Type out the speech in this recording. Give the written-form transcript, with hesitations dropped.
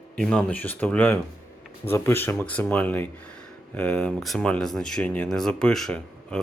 І на ніч оставляю. Запише максимальне значення, не запише.